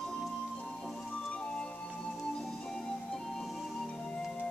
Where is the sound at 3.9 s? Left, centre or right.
Centre.